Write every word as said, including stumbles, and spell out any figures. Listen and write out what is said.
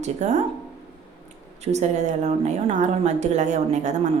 మజ్జిగ చూసారు కదా ఎలా ఉన్నాయో, నార్మల్ మజ్జిగలాగే ఉన్నాయి కదా మనం.